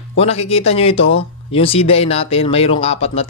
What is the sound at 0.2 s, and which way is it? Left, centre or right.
Speech, centre.